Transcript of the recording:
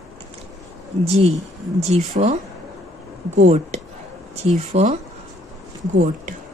G, G for goat, G for goat.